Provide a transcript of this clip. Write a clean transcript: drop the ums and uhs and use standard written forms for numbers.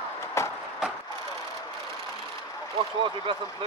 Walk towards me, Bethan, please.